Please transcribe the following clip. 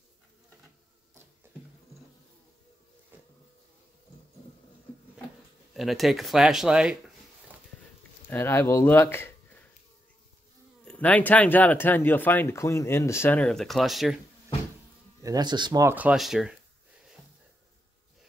And I take a flashlight and I will look. 9 times out of 10, you'll find the queen in the center of the cluster. And that's a small cluster.